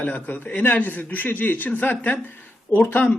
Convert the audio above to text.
Alakalı. Enerjisi düşeceği için zaten ortam.